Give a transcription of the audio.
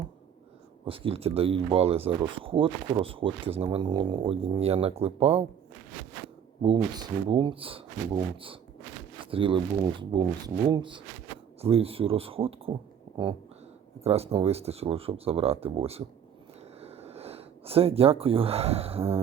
Оскільки дають бали за розходку. Розходки на минулому Одіні я наклепав. Бумц, бумц, бумц. Стріли бумц, бумц, бумц. Злив всю розходку. О, якраз нам вистачило, щоб забрати босів. Все, дякую.